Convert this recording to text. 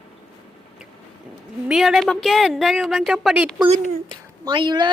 มีอะไรบัมเกนนายกำลังจะประดิษฐ์ปืนใหม่อยู่เลย